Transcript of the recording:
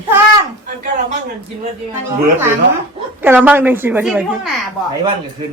ทอง อันกะละมังนั่นกินเบิดดีไหม อันนี้ เบิดเลยเนาะ กระมังหนึ่งคิดว่า ที่ ที่ ข้างหน้าบอก ไต้หวันก็คือ